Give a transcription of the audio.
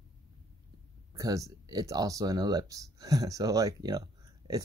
Because it's also an ellipse. So, like, you know, it's